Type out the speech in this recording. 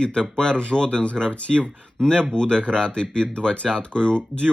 І тепер жоден з гравців не буде грати під двадцяткою.